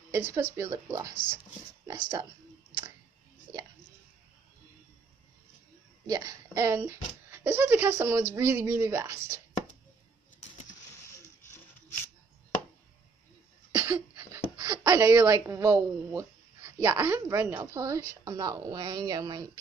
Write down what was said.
It's supposed to be a lip gloss. Messed up. Yeah. Yeah, and this is how the cast moves really, really fast. I know you're like, whoa. Yeah, I have red nail polish. I'm not wearing it. I'm wearing